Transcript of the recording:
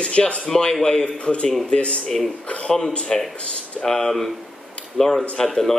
It's just my way of putting this in context. Lawrence had the